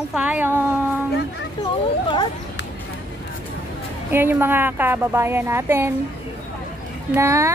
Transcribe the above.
Payong. Ayan yung mga kababayan natin na.